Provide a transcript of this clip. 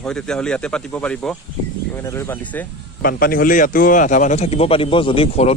হয় তেতিয়াহ'লে ইয়াতে পাতিব পাৰিব। তো এনেদৰে বান্ধিছে। বানপানী হ'লে ইয়াতো আধা মানুহ থাকিব পাৰিব, যদি ঘৰত।